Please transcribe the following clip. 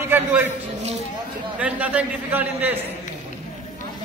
You can do it. There's nothing difficult in this.